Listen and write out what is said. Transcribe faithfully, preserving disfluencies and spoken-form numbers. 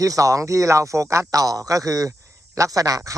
ที่สองที่เราโฟกัสต่อก็คือลักษณะ